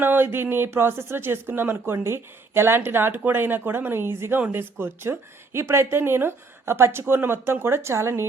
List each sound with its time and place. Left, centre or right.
0.0 s speech: right
4.4 s speech: right
4.8 s speech: right